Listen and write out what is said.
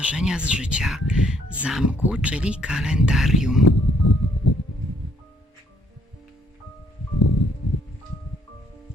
Wydarzenia z życia zamku, czyli kalendarium.